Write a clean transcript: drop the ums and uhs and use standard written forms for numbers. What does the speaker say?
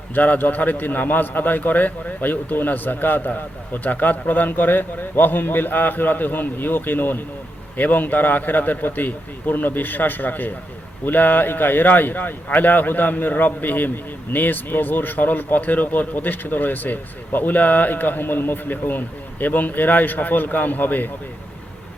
যারা যথারীতি নামাজ আদায় করে, ওয়া ইউতুনা যাকাতা, ও যাকাত প্রদান করে, ওয়া হুম বিল আখিরাতি হুম ইউকিনুন, এবং তারা আখিরাতের প্রতি পূর্ণ বিশ্বাস রাখে। উলাইকা, এরাই, আলা হুদাম মির রাব্বিহিম, নিজ প্রভুর সরল পথের উপর প্রতিষ্ঠিত রয়েছে। ওয়া উলাইকা হুমুল মুফলিহুন, এবং এরাই সফল কাম হবে।